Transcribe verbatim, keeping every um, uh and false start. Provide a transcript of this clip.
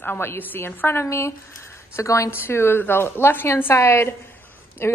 On what you see in front of me. So going to the left-hand side,